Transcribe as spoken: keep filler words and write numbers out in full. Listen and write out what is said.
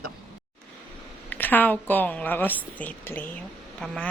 ข้าวกล่องเราก็เสร็จแล้วประมาณ